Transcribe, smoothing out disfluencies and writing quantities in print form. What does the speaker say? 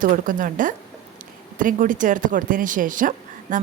കൊടുക്കുന്നുണ്ട്. ഇത്രയും കൂടി ചേർത്ത് കൊടുത്തതിന് ശേഷം.